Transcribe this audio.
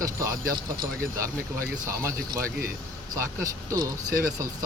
ಸಾಕಷ್ಟು ಆಧ್ಯಾತ್ಮಿಕವಾಗಿ, ಧಾರ್ಮಿಕವಾಗಿ, ಸಾಮಾಜಿಕವಾಗಿ ಸಾಕಷ್ಟು ಸೇವೆ ಸಲ್ಲಿಸ್ತಾ.